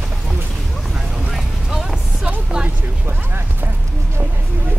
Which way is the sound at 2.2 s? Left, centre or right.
Right.